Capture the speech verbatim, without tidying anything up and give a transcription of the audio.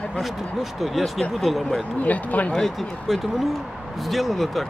А что, ну что, я ж не буду ломать. Нет, а эти, поэтому, ну, сделано так.